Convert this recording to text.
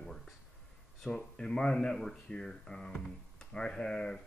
Networks. So in my network here, I have